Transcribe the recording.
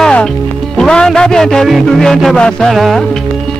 Kuba ndabye nti ebintu by'ente basala.